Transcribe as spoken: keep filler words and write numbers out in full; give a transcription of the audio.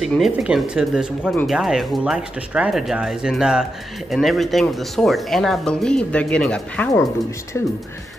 Significant to this one guy who likes to strategize and uh, and everything of the sort. And I believe they're getting a power boost too.